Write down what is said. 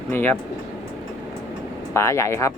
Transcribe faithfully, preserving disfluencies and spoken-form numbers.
นี่ครับ ปลาใหญ่ครับ